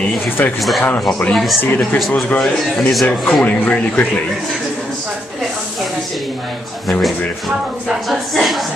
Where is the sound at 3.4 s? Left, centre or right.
Left.